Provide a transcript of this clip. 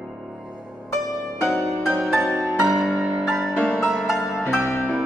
(no speech)